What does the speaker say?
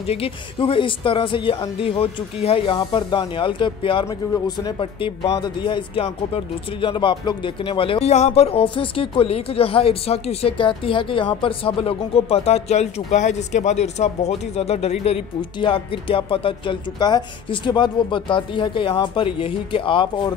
क्योंकि इस तरह से ये अंधी हो चुकी है यहाँ पर दानियाल के प्यार में, क्योंकि उसने पट्टी बांध दी है इसकी आंखों पर। दूसरी जानब आप लोग देखने वाले हो यहाँ पर ऑफिस की कोलीग जो है इरसा की उसे कहती है कि यहाँ पर सब लोगों को पता चल चुका है, जिसके बाद इरसा बहुत ही ज़्यादा डरी डरी पूछती है आखिर क्या पता चल चुका है। जिसके बाद वो बताती है कि यहाँ पर यही कि आप और